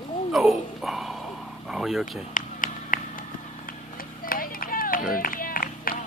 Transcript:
Oh, you're okay. Good.